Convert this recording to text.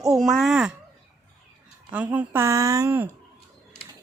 โอ่งมา น้องปังปัง